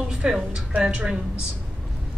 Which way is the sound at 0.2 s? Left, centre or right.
Centre.